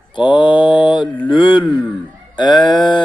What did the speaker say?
Kalül.